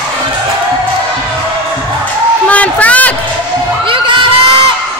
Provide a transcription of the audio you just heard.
Come on, Frog! You got it!